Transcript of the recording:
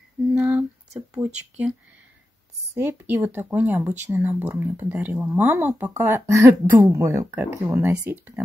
на цепочке. Цепь. И вот такой необычный набор мне подарила мама. Пока думаю, как его носить, потому